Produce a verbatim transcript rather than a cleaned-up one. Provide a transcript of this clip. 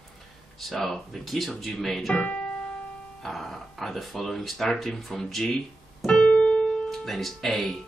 So the keys of G major uh, are the following, starting from G, then is A,